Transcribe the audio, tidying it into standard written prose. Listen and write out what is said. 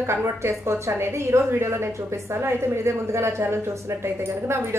Convert చేసుకోవచ్చు అనేది ఈ రోజు వీడియోలో నేను చూపిస్తాను. అయితే మీరు ఇదే ముందుగా నా ఛానల్ చూసినట్టయితే కనుక నా వీడియో